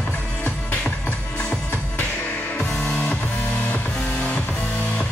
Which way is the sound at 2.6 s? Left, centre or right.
Centre.